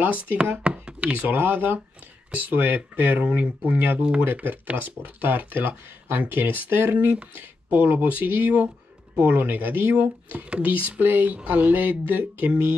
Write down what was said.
Plastica isolata, questo è per un'impugnatura e per trasportartela anche in esterni, polo positivo, polo negativo, display a LED che mi